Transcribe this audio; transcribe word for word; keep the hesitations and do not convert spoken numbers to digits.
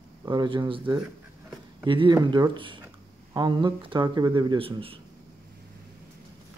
Aracınızda yedi yirmi dört anlık takip edebiliyorsunuz.